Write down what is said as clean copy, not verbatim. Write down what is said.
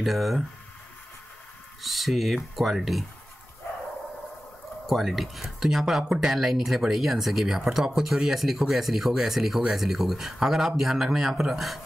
Leadership quality. तो यहाँ पर आपको 10 लाइन लिखनी पड़ेगी आंसर के यहाँ पर। तो आपको थ्योरी ऐसे लिखोगे, ऐसे लिखोगे, ऐसे लिखोगे, ऐसे लिखोगे। अगर आप ध्यान रखना यहाँ पर।